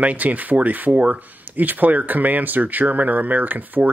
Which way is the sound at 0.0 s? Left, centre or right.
Right.